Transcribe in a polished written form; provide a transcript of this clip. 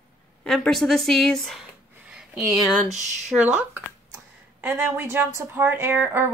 Empress of the Seas and Sherlock. And then we jump to part air, or